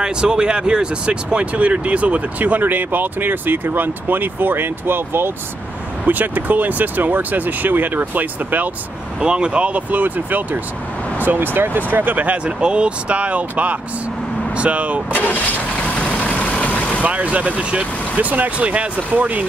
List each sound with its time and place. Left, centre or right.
0.0 s speech: centre; by 5.3 s right
6.0 s speech: right
9.2 s speech: centre
12.5 s speech: centre
15.1 s vehicle: left
17.0 s speech: right